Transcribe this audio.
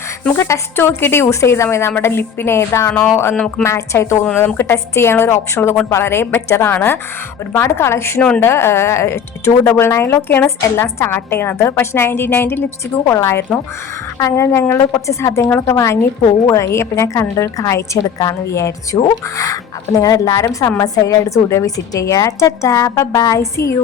നമുക്ക് ടെസ്റ്റ് നോക്കിയിട്ട് യൂസ് ചെയ്താൽ മതി. നമ്മുടെ ലിപ്പിന് ഏതാണോ നമുക്ക് മാച്ചായി തോന്നുന്നത് നമുക്ക് ടെസ്റ്റ് ചെയ്യാനുള്ള ഒരു ഓപ്ഷൻ ഉള്ളത് കൊണ്ട് വളരെ ബെറ്ററാണ്. ഒരുപാട് കളക്ഷനുണ്ട്. 299-ലൊക്കെയാണ് എല്ലാം സ്റ്റാർട്ട് ചെയ്യണത്. പക്ഷെ 99 ലിപ്സ്റ്റിക്കും കൊള്ളായിരുന്നു. അങ്ങനെ ഞങ്ങൾ കുറച്ച് സാധനങ്ങളൊക്കെ വാങ്ങി പോവുകയായി. അപ്പോൾ ഞാൻ കണ്ടൊരു കാഴ്ച എടുക്കാമെന്ന് വിചാരിച്ചു. അപ്പോൾ നിങ്ങളെല്ലാവരും സമ്മർ സൈഡായിട്ട് സുഡിയോ വിസിറ്റ് ചെയ്യുക. Tata, bye, see you.